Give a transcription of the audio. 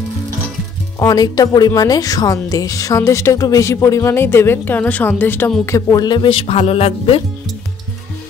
অনেকটা পরিমাণে সন্দেশ। সন্দেশটা একটু বেশি পরিমাণেই দেবেন, কেননা সন্দেশটা মুখে পড়লে বেশ ভালো লাগবে।